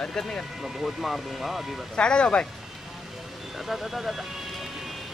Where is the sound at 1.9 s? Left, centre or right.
Left.